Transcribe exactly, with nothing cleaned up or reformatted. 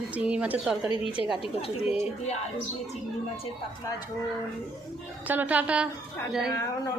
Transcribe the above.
চিংড়ি মাছের তরকারি দিয়েছে গাটি কচু দিয়ে, দিয়ে আলু দিয়ে চিংড়ি মাছের পাতলা ঝোল। চলো টাটা, যাই।